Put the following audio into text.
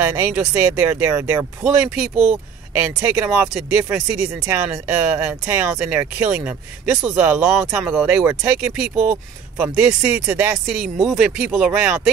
An angel said they're pulling people and taking them off to different cities and towns, and they're killing them. This was a long time ago. They were taking people from this city to that city, moving people around.